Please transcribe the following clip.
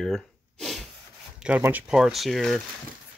Here. Got a bunch of parts here.